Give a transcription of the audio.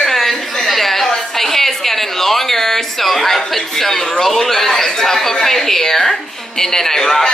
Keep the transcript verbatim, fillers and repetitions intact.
That her hair is getting longer, so I put some rollers on top of her hair, and then I wrap.